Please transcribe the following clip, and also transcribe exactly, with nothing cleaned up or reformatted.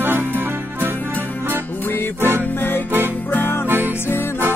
We've been making brownies in